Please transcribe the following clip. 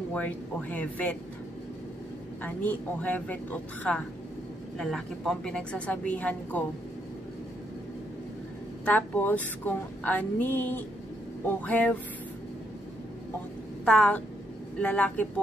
Word ohevet. Ani ohevet otcha. Lalaki po ang pinagsasabihan ko. Tapos, kung ani ohev ota, lalaki po.